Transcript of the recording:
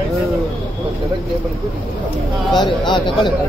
ಸರಿ, ಹಾಂ, ತಗೊಳ್ಳಿ.